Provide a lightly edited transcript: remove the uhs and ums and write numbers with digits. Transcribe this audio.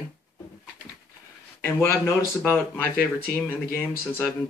And what I've noticed about my favorite team in the game since I've been